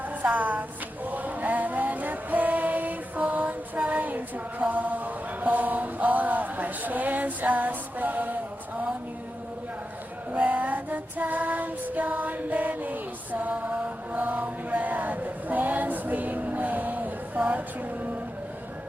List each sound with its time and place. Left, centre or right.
0.2 s a woman's voice: right
1.0 s a sound: right
10.4 s female singing: right